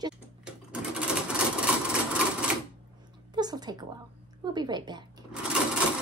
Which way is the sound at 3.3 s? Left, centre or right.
Centre.